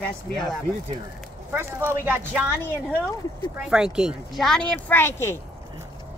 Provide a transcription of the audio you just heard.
Best meal ever. Feed it to her. First of all, we got Johnny and who? Frankie. Johnny and Frankie.